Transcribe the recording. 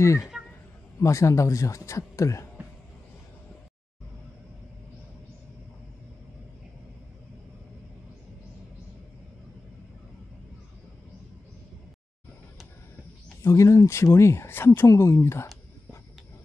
맛이 난다 그러죠. 찻들. 여기는 지번이 삼청동입니다.